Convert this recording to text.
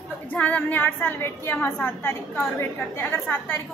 तो जहाँ हमने 8 साल वेट किया, वहाँ 7 तारीख का और वेट करते हैं। अगर 7 तारीख को।